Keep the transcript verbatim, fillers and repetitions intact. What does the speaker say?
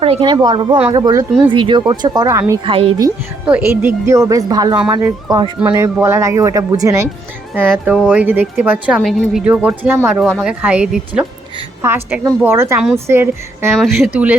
এখানে বরবাবু আমাকে বললো তুমি ভিডিও করছো করো, আমি খাইয়ে দিই। তো এই দিক দিয়ে ও বেশ ভালো, আমাদের মানে বলার আগে ওটা বুঝে নেয়। তো এই যে দেখতে পাচ্ছ আমি এখানে ভিডিও করছিলাম আর ও আমাকে খাইয়ে দিচ্ছিলো। ফার্স্ট একদম বড় চামচের মানে তুলে।